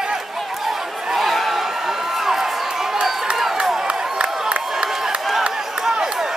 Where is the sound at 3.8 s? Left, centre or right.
Right.